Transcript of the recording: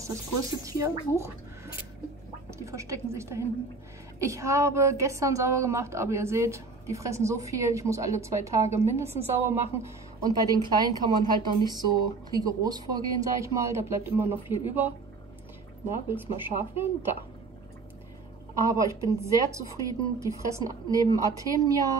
Das größte Tier. Huch, die verstecken sich da hinten. Ich habe gestern sauber gemacht, aber ihr seht, die fressen so viel. Ich muss alle 2 Tage mindestens sauber machen. Und bei den Kleinen kann man halt noch nicht so rigoros vorgehen, sag ich mal. Da bleibt immer noch viel über. Na, willst du mal scharf werden? Da. Aber ich bin sehr zufrieden. Die fressen neben Artemia.